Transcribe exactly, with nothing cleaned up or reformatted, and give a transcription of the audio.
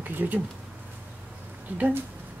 Okay, Jajan. You done?